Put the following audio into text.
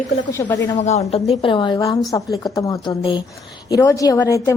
ప్రేమికులకు శుభదినముగా ఉంటుంది. ప్రేమ వివాహం సఫలీకృతమవుతుంది. ఈరోజు ఎవరైతే